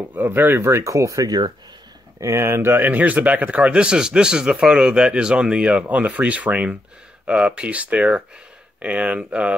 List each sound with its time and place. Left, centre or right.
0.1 s speech: right